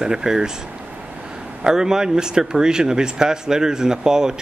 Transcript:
And Affairs. I remind Mr. Parisian of his past letters in the fall of